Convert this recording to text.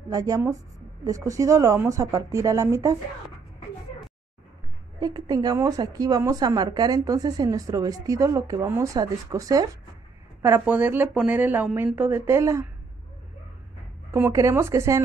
Hayamos descosido, lo vamos a partir a la mitad. Ya que tengamos aquí, vamos a marcar entonces en nuestro vestido lo que vamos a descoser para poderle poner el aumento de tela. Como queremos que sea en